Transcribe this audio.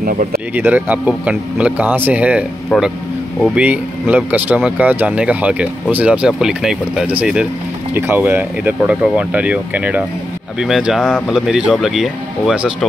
करना पड़ता है कि इधर आपको मतलब कहाँ से है प्रोडक्ट, वो भी मतलब कस्टमर का जानने का हक है, उस हिसाब से आपको लिखना ही पड़ता है। जैसे इधर लिखा हुआ है, इधर प्रोडक्ट ऑफ ऑन्टारियो कनाडा। अभी मैं जहाँ मतलब मेरी जॉब लगी है वो ऐसा स्टोर।